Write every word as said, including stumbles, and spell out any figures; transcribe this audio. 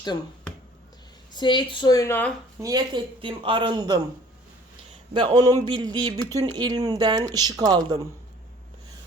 Seyit soyuna niyet ettim, arındım. Ve onun bildiği bütün ilmden ışık aldım.